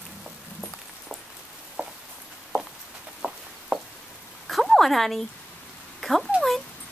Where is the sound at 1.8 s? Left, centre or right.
Right.